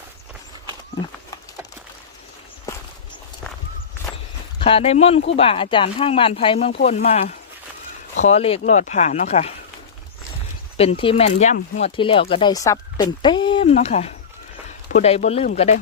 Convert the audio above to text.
ค่ะได้ม่นต์ครูบาอาจารย์ทางบ้านไผ่เมืองพ้นมา ขอเลขลอดผ่านเนาะค่ะ เป็นที่แม่นย่ำงวดที่แล้วก็ได้ซับเต็มๆเนาะค่ะ ผู้ใดบ่ลืมก็ได้